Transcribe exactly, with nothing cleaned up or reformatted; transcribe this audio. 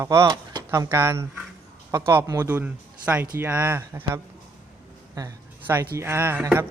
เราก็ทำการ ประกอบโมดูลใส่ ที อาร์ นะครับ ใส่ ที อาร์ นะครับ